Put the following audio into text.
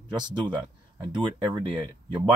Just do that and do it every day. Your body.